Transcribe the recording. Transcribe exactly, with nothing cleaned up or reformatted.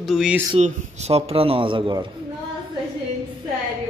Tudo isso só pra nós agora. Nossa, gente, sério.